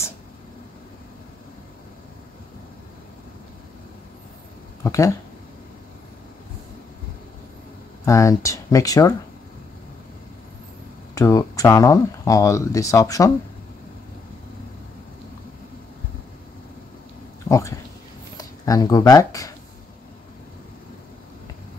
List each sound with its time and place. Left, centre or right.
4.8 s speech: centre
8.0 s speech: centre
11.1 s speech: centre
17.5 s speech: centre